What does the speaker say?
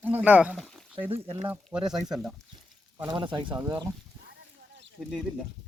പക്ഷേ ഇത് എല്ലാം ഒരേ സൈസല്ല, പല പല സൈസാണ്. അത് കാരണം വലിയ ഇതില്ല.